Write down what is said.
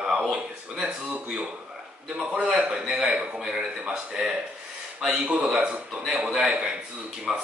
が多いんですよね。続くようだから。で、これがやっぱり願いが込められてまして、いいことがずっとね、穏やかに続きます。